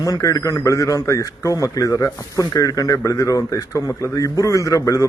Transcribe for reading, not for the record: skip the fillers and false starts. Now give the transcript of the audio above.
ಅಮ್ಮನ ಕೈ ಹಿಡ್ಕೊಂಡು ಬೆಳೆದಿರುವಂತ ಎಷ್ಟೋ ಮಕ್ಕಳಿದ್ದಾರೆ, ಅಪ್ಪನ ಕೈ ಹಿಡ್ಕೊಂಡೇ ಬೆಳೆದಿರುವಂತ ಎಷ್ಟೋ ಮಕ್ಕಳಿದ್ದಾರೆ, ಇಬ್ಬರು ಇಲ್ದಿರೋ ಬೆಳೆದಿರೋ.